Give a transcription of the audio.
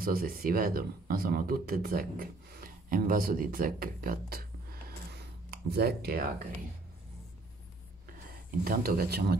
So se si vedono, ma sono tutte zecche. È un vaso di zecche il gatto. Zecche e acari. Intanto cacciamo.